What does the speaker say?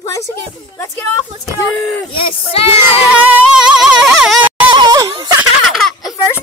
Place again. Let's get off. Let's get off. Yes, sir. The first.